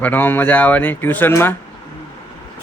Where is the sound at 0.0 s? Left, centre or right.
Centre.